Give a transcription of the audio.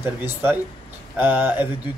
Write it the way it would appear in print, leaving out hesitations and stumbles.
Intervistoj edhe dy.